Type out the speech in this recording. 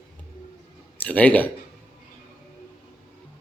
तर काय का?